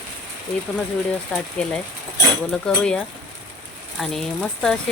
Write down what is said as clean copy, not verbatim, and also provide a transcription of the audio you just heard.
इथूनच video start केला आहे. बोलं करूया आणि मस्त असे.